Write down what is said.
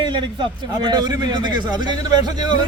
എനിക്ക് സത്യം. ആ, പക്ഷേ ഒരു മിനിറ്റത്തെ കേസ്. അത് കഴിഞ്ഞിട്ട് വേഷം ചെയ്തത്.